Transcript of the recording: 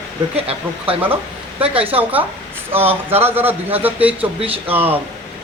Rwkhe approve khlai mano. Tei kaisa wngkha jara jara 2023-24।